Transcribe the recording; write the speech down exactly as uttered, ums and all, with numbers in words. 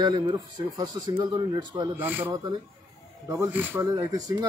మీరు ఫస్ట్ సింగిల్తో నేర్చుకోవాలి, దాని తర్వాతనే డబుల్ తీసుకోవాలి. అయితే సింగిల్.